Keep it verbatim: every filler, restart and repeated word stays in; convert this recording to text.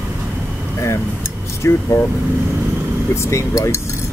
Um, stewed pork with steamed rice.